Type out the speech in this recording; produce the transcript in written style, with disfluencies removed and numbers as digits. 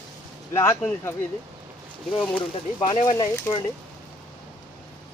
Black ఉంది sub. ఇది కూడా మూడు ఉంటుంది, బాగానే ఉన్నాయి చూడండి.